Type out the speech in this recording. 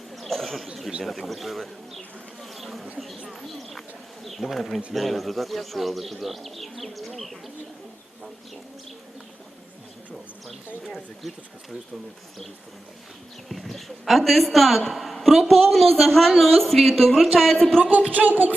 А що ж ви такі ленти купили? До мене принці. Я його туди кручу, а ви туди. Квіточка з тої сторони, з тої сторони. Атестат про повну загальну освіту вручається Прокопчук.